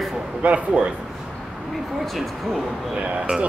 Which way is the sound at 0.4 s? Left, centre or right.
Right.